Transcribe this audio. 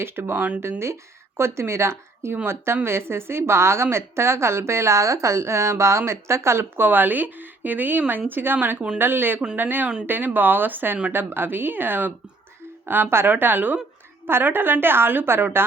Taste బాగుంటుంది. కొత్తిమీర ఇవి మొత్తం వేసేసి బాగా మెత్తగా కలిపేలాగా బాగా మెత్తగా కలుపుకోవాలి. ఇది మంచిగా మనకు ఉండలు లేకుండానే ఉంటేనే బాగా వస్తాయి అన్నమాట అవి పరోటాలు. పరోటాలు అంటే ఆలు పరోటా.